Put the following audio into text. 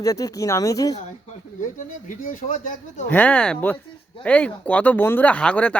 যে তুই কি নামিয়েছিস? হ্যাঁ, এই কত বন্ধুরা হা করে।